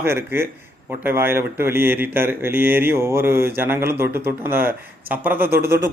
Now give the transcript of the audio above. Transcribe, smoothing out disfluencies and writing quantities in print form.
இருக்குது. ஓட்டை வாயிலை விட்டு வெளியேறிட்டார். வெளியேறி ஒவ்வொரு ஜனங்களும் தொட்டு தொட்டு அந்த சப்பரத்தை தொட்டு தொட்டு.